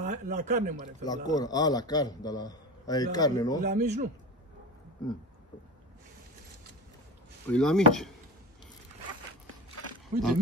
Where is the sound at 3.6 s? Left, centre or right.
Centre.